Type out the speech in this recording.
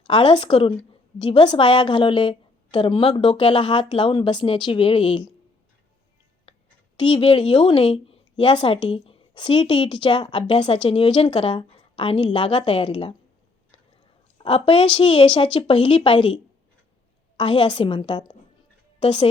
आळस करून दिवस वाया घालवले तर मग डोक्याला हात लावून बसण्याची वेळ येईल. ती वेळ येऊ नये यासाठी CTETच्या अभ्यासाचे नियोजन करा आणि लागा तयारीला. अपयश ही यशाची पहिली पायरी आहे असे म्हणतात. तसे.